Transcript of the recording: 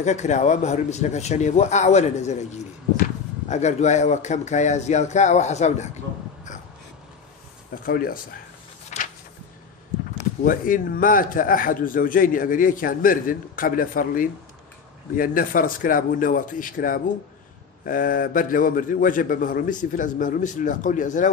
کراوە مهر المثلەکە چەنێ بۆ ئەوە لە نەزەرە گیری. ئەگەر دوای ئەوە کەم کا یا زیاد کا ئەوە حەساب ناکرێ. بقول أصح. وإن مات أحد الزوجين ئەگەر یەکیان مردن قبل فرلين، يعني نفرس كرابو نوط إيش كرابو بدل ومردن، وجب مهر المثل في الأزمة مهر المثل لقول أزلا.